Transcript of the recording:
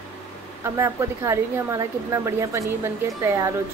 अब मैं आपको दिखा रही हूँ कि हमारा कितना बढ़िया पनीर बनके तैयार हो चुका।